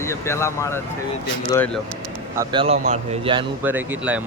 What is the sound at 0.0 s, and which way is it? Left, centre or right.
Speech, centre.